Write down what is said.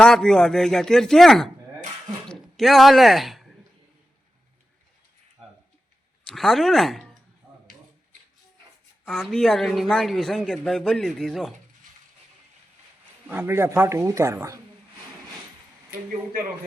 ચા પીવા બે ગયા તેર ક્યાં ક્યાં હાલે? સારું ને? આ બિયારણની માંડવી સંકેતભાઈ ભરી લીધી. જો, આ બધા ફાટું ઉતારવા.